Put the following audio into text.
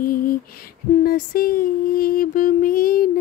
नसीब में।